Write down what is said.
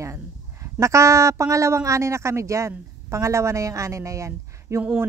Yan. Nakapangalawang ani na kami dyan. Pangalawa na yung ani na yan. Yung una.